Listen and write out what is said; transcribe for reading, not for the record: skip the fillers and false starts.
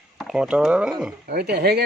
কোঁটা যাবে না? ওই তো হেগে।